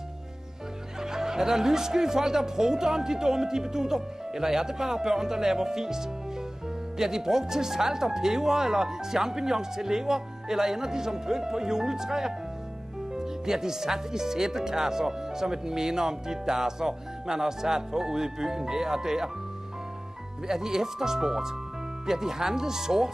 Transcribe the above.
Er der lyssky folk, der prutter om de dumme dippedutter? Eller er det bare børn, der laver fis? Bliver de brugt til salt og peber, eller champignons til lever, eller ender de som pynt på juletræer? Bliver de sat i sættekasser som et minde om de dasser, man har sat på ude i byen her og der? Er de efterspurgt? Bliver de handlet sort?